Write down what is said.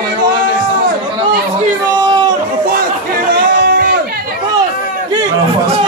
Jól emlékszem, azóta nem hallhattam. Fasz ki van! A fasz ki van! Fasz ki! A fasz.